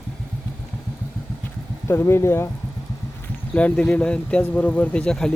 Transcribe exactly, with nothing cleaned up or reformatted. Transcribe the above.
टर्मेलिया plant दिलेला आहे आणि त्याचबरोबर त्याच्या खाली.